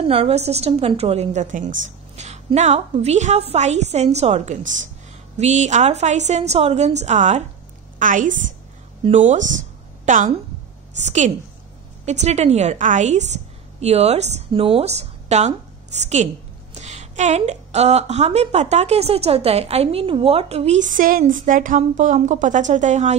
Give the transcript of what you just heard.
Nervous system controlling the things. Now we have five sense organs. Our five sense organs are eyes, nose, tongue, skin. It's written here: eyes, ears, nose, tongue, skin. And हमें पता कैसे चलता है? I mean, what we sense that हमको पता चलता है, हाँ।